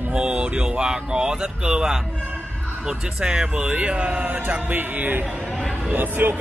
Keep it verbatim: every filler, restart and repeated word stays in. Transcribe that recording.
Hồ điều hòa có rất cơ bản. Một chiếc xe với uh, trang bị uh, siêu.